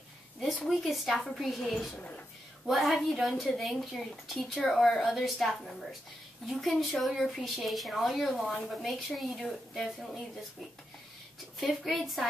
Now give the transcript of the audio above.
This week is Staff Appreciation Week. What have you done to thank your teacher or other staff members? You can show your appreciation all year long, but make sure you do it definitely this week. Fifth grade science.